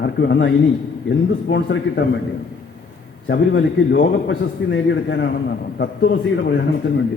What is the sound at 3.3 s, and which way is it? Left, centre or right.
A man's voice, left.